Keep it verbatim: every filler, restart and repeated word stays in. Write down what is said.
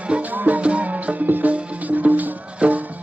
(no speech)